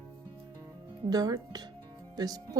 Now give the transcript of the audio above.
4 ve bu.